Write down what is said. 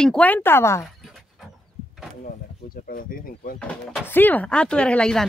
50 va. No la escucha, pero sí 50. ¿No? Sí, va. Ah, tú eres el ayudante.